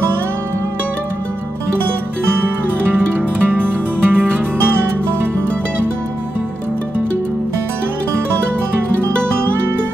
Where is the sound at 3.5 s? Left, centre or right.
Right.